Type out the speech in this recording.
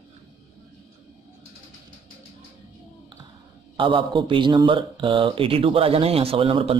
अब आपको page number 82 पर आ जाना है। यहाँ सवाल नंबर 15।